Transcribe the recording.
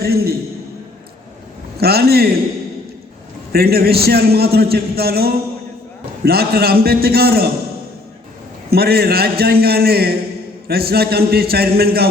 జరిగింది. కానీ రెండు విషయాలు మాత్రం చెప్తాను. డాక్టర్ అంబేద్కర్ మరి రాజ్యాంగాన్ని రచనా కమిటీ చైర్మన్గా.